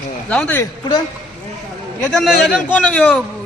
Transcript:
जाऊन ते कुठं याच्यानं कोण?